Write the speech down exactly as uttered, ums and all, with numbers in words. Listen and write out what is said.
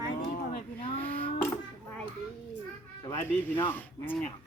บายดีพ่อแม่พี่น้อง สบายดี สบายดีพี่น้องยังเงียบ